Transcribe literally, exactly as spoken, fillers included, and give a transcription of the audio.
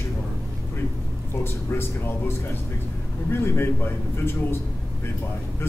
Or putting folks at risk and all those kinds of things, were really made by individuals, made by businesses.